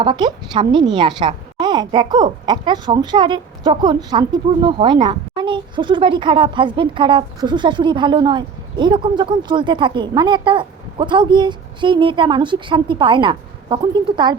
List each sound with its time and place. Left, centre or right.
0.0 s a woman's voice: centre